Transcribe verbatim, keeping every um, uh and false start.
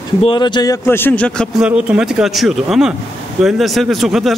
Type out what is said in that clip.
Bu araca yaklaşınca kapılar otomatik açıyordu ama bu eller serbest o kadar.